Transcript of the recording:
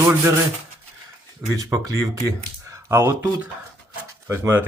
Шольдери від шпаклівки. А отут, ось в мене.